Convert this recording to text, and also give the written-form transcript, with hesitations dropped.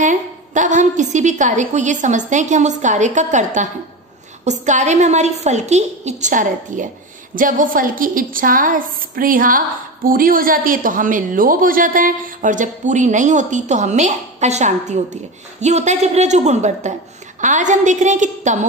है तब हम किसी भी कार्य को ये समझते हैं कि हम उस कार्य का कर्ता हैं, उस कार्य में हमारी फल की इच्छा रहती है। जब वो फल की इच्छा स्पृहा पूरी हो जाती है तो हमें लोभ हो जाता है, और जब पूरी नहीं होती तो हमें अशांति होती है। ये होता है जब रजोगुण बढ़ता है। आज हम देख रहे हैं कि तमो।